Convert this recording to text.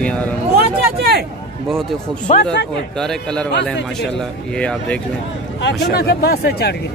बहुत ही खूबसूरत और प्यारे कलर वाले हैं माशाल्लाह। ये आप देख लें माशाल्लाह। बस चढ़ गई।